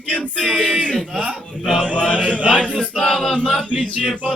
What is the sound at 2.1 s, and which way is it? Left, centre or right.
Chant, right.